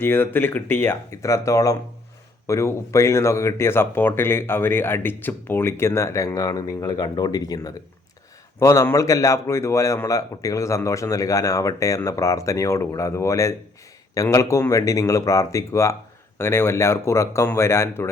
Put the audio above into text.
ജീവിതത്തിൽ കിട്ടിയ ഇത്രത്തോളം ഒരു ഉപ്പയിൽ നിന്നൊക്കെ കിട്ടിയ സപ്പോർട്ടിൽ അവർ അടിച്ച് പൊളിക്കുന്ന രംഗമാണ് നിങ്ങൾ കണ്ടുകൊണ്ടിരിക്കുന്നത്. അപ്പോൾ നമ്മൾക്കെല്ലാവർക്കും ഇതുപോലെ നമ്മളെ കുട്ടികൾക്ക് സന്തോഷം നൽകാനാവട്ടെ എന്ന പ്രാർത്ഥനയോടുകൂടെ അതുപോലെ ഞങ്ങൾക്കും വേണ്ടി നിങ്ങൾ പ്രാർത്ഥിക്കുക. അങ്ങനെ എല്ലാവർക്കും ഉറക്കം വരാൻ തുടങ്ങി.